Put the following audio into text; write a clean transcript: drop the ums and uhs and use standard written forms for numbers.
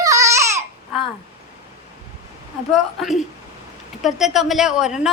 ആ, അപ്പോൾ ഇപ്പോഴത്തെ കമ്മൽ ഒരെണ്ണം.